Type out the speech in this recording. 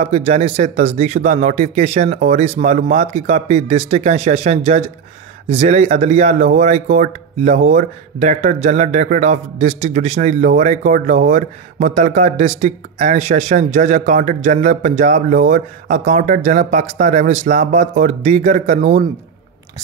की जानिब से तस्दीकशुदा नोटिफिकेशन और इस मालूमात की copy district and session जज ज़िला अदलिया Lahore high court Lahore, director general directorate of district judiciary Lahore high court Lahore, मुतलका district and session जज accountant general Punjab Lahore, accountant general Pakistan revenue Islamabad और दीगर कानून।